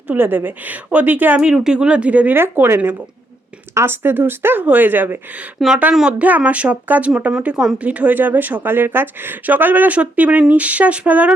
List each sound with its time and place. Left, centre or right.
0.1 s speech: right
1.4 s speech: centre
2.3 s speech: right
5.5 s speech: centre
6.1 s speech: right
7.4 s speech: centre